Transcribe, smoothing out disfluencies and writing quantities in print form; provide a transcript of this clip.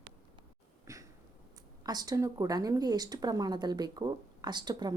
ಅಷ್ಟನ್ನು ಕೂಡ ನಿಮಗೆ ಎಷ್ಟು ಪ್ರಮಾಣದಲ್ಲಿ ಬೇಕು ಅಷ್ಟು ಪ್ರಮಾಣ.